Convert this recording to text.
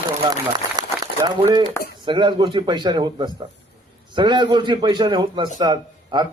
होणार नाही. त्यामुळे सगळ्याच गोष्टी पैशाने होत नसतात, सगळ्याच गोष्टी पैशाने होत नसतात.